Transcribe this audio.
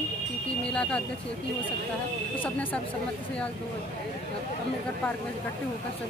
क्योंकि मेला का अध्यक्ष एक ही हो सकता है। तो सबने सर्वसम्मति से आज अम्बेडकर पार्क में इकट्ठे होकर।